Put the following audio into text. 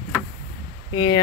And